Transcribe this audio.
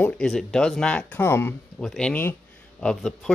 Is it does not come with any of the